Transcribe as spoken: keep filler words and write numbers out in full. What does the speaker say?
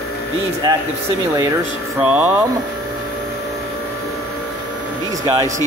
These active simulators from these guys here.